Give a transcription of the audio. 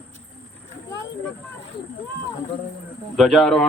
ಧ್ವಜಾರೋಹಣ.